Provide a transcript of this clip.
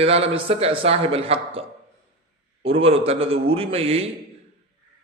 இதாலம் இஸ்தத் சாஹிப் அல் ஹக், ஒருவர் தனது உரிமையை